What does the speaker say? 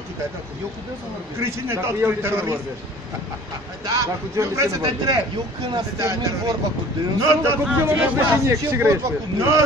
Eu cu dânsul vorbesc. Dar Cristina tot cu el de ce nu terorist. Vorbești? Da? Eu Dar cu John de ce nu vreau să te vorbești? întreb. Eu când am termin vorba cu dânsul, Nu, dar Copilul nu știe nimic, ce greșește? Nu.